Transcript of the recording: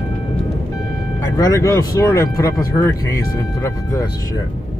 I'd rather go to Florida and put up with hurricanes than put up with this shit.